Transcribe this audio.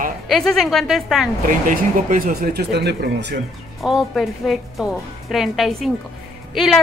¿Esos en cuánto están? 35 pesos, de hecho están de promoción. Oh, perfecto. 35. Y las